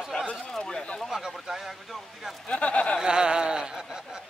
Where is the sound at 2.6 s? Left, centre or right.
Left.